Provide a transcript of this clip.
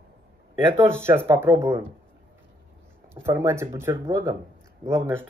Я тоже сейчас попробую в формате бутерброда. Главное, что